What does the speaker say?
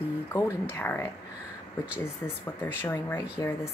The Golden Tarot, which is this what they're showing right here, this